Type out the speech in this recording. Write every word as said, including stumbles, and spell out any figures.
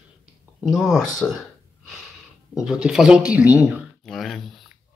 Nossa. Eu vou ter que fazer um quilinho. É.